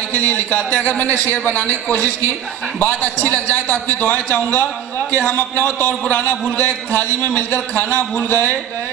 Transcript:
के लिए निकालते हैं। अगर मैंने शेर बनाने की कोशिश की, बात अच्छी लग जाए तो आपकी दुआएं चाहूँगा कि हम अपना वो तौर पुराना भूल गए, एक थाली में मिलकर खाना भूल गए।